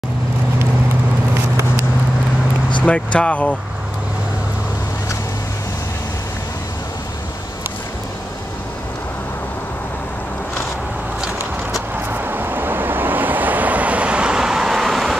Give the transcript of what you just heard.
It's Lake Tahoe.